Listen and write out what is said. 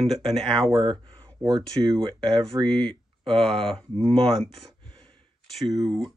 An hour or two every month to